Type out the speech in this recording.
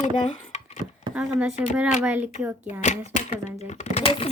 Yine. Arkadaşlar, beraberlik yok yani. Esma kazanacak. Neyse.